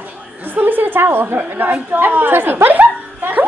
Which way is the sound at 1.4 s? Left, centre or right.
Right.